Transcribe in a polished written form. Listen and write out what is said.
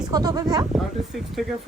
কত হবে ভাইয়া? 36 থেকে।